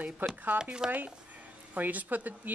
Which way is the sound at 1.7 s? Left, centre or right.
Right.